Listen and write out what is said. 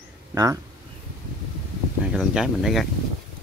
Đó. Này, cái lượng trái mình lấy ra.